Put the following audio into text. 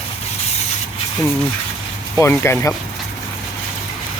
มันปนกันครับ